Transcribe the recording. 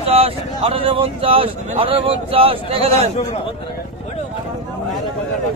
1850, 1850 টাকা দেন।